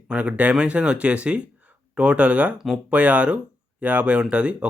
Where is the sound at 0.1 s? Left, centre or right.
Right.